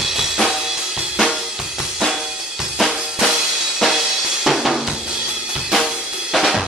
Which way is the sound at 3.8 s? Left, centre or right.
Centre.